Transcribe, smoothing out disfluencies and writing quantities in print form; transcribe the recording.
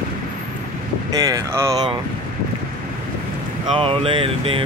And all that, and then